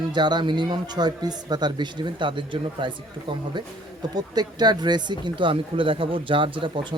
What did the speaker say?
যারা minimum 6 piece বা তার বেশি নেবেন তাদের জন্য প্রাইস একটু কম হবে। তো প্রত্যেকটা ড্রেসই কিন্তু আমি খুলে দেখাবো, যার যেটা পছন্দ।